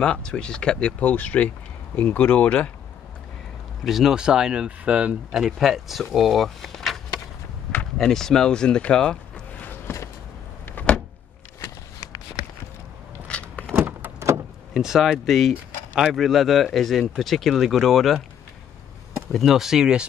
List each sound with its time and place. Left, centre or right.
0.0 s speech: centre
3.8 s speech: centre
5.3 s speech: centre
8.0 s speech: centre
9.9 s a sound: left
10.6 s power windows: left
11.6 s a sound: left
13.3 s power windows: centre
13.7 s door: right
14.7 s speech: centre
19.3 s speech: centre